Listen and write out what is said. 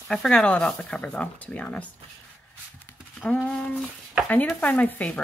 I forgot all about the cover though, to be honest. I need to find my favorite.